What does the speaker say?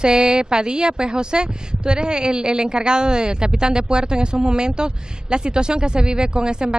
José Padilla. Pues José, tú eres el encargado del capitán de puerto en esos momentos. La situación que se vive con esta embarcación.